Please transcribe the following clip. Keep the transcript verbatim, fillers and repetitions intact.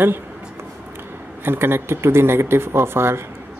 And connect it to the negative of our